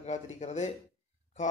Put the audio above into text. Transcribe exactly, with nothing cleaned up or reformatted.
காத்திருக்கிறது.